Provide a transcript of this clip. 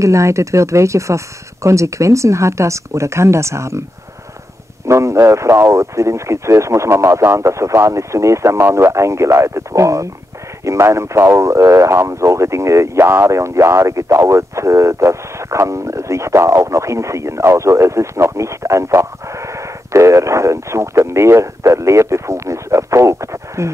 Eingeleitet wird. Welche Konsequenzen hat das oder kann das haben? Nun, Frau Zielinski, zuerst muss man mal sagen, das Verfahren ist zunächst einmal nur eingeleitet worden. In meinem Fall haben solche Dinge Jahre und Jahre gedauert. Das kann sich da auch noch hinziehen. Also es ist noch nicht einfach der Entzug der Lehrbefugnis erfolgt.